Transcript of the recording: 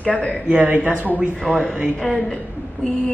Together. Yeah, like that's what we thought. Like, and we